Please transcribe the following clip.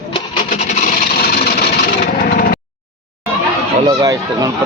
Hello guys, તો ગણપતિ.